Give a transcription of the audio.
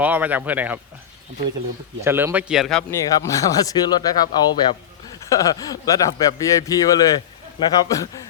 พอมาจากอำเภอไหนครับ อำเภอเฉลิมพระเกียรติ เฉลิมพระเกียรติครับนี่ครับ มาซื้อรถนะครับ เอาแบบ ระดับแบบ VIP มาเลยนะครับ